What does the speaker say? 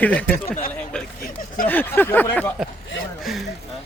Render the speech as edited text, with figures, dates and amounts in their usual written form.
ซุ่มนั่นแหละแห้งบ่ได้กิน เชื่อผู้ใดก่อน